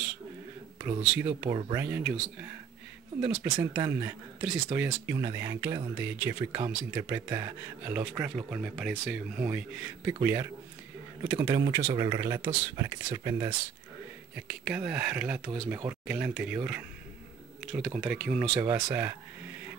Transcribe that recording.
Producido por Brian Yuzna, donde nos presentan tres historias y una de ancla, donde Jeffrey Combs interpreta a Lovecraft, lo cual me parece muy peculiar. No te contaré mucho sobre los relatos para que te sorprendas, ya que cada relato es mejor que el anterior. Solo te contaré que uno se basa